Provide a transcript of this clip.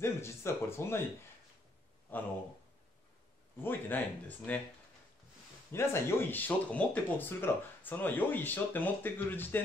全部実はこれそんなに動いてないんですね。皆さんよいしょとか持ってこうとするから、そのよいしょって持ってくる時点。